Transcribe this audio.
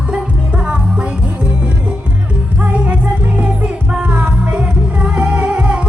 นั้นมีบ้างไม่มี ให้ฉันมีสิทธิ์บ้างเป็นไร